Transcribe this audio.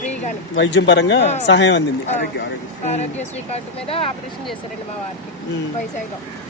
ఫ్రీగానే. వైద్యం పరంగా సహాయం అందింది. ఆరోగ్యశ్రీ కార్డు మీద ఆపరేషన్ చేశారండి మా వారికి వైజాగ్లో.